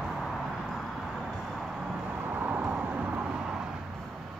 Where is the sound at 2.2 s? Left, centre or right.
Right.